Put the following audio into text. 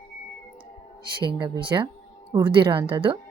ಶೇಂಗಾ ಬೀಜ ಹುರಿದಿರೋ ಅಂಥದ್ದು.